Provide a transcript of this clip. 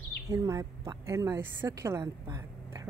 In my succulent pot.